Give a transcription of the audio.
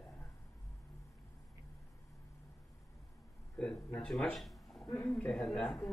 Good. Not too much? Mm-mm. Okay, head back.